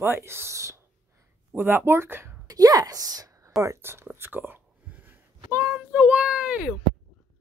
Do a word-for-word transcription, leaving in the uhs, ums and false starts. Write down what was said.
Spice. Will that work? Yes! Alright, let's go. Bombs away!